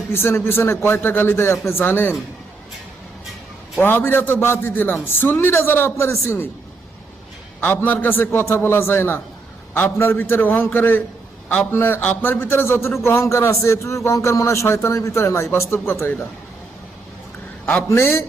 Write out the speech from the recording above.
পিছনে পিছনে কয়টা গালি দেয় আপনি জানেন? ওহাবিরা তো বাদই দিলাম, সুন্নিরা যারা আপনারে চিনি, আপনার কাছে কথা বলা যায় না। আপনার ভিতরে অহংকারে, আপনার ভিতরে যতটুকু অহংকার আছে এতটুকু অহংকার মনে হয় শয়তানের ভিতরে নাই। বাস্তব কথা এটা। আপনি।